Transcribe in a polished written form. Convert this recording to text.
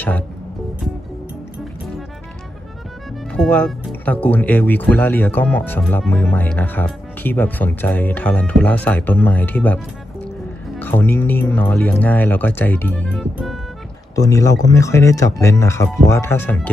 ชัด พวกตระกูลเอวิคูลาเรียก็เหมาะสำหรับมือใหม่นะครับ ที่แบบสนใจทารันทูล่าสายต้นไม้ที่แบบ เขานิ่งๆเนาะเลี้ยงง่ายแล้วก็ใจดี ตัวนี้เราก็ไม่ค่อยได้จับเล่นนะครับ เพราะว่าถ้าสังเก